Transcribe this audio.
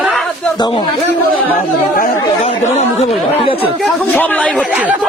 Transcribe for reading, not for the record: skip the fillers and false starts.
দাও গায়ে হাত দেবে না, মুখে বলবা, ঠিক আছে? সব লাইভ হচ্ছে।